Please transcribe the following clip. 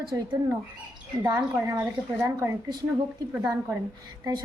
চৈতন্য দান করেন, আমাদেরকে প্রদান করেন, কৃষ্ণ ভক্তি প্রদান করেন। তাই।